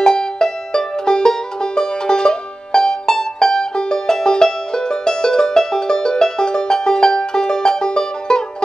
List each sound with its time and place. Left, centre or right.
0.0 s music: centre